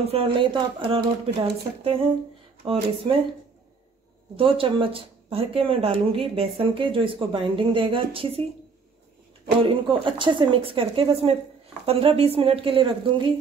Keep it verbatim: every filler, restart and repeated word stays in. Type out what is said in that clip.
Cornflour नहीं तो आप अरारोट भी डाल सकते हैं। और इसमें दो चम्मच भर के मैं डालूंगी बेसन के, जो इसको बाइंडिंग देगा अच्छी सी। और इनको अच्छे से मिक्स करके बस मैं पंद्रह बीस मिनट के लिए रख दूंगी।